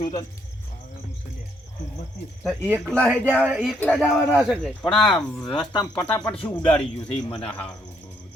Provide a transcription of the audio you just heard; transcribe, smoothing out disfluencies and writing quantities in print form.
તો એકલા હેડ્યા, એકલા જવાના છે કે? પણ આ રસ્તામાં પટાપટ શું ઉડાડી ગયું છે એ મને હારું.